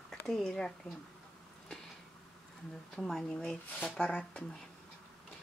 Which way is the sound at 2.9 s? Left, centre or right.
Centre.